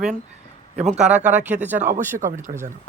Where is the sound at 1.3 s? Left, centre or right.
Centre.